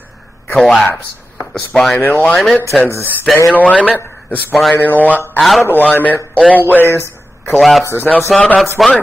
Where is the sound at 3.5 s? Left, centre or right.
Left.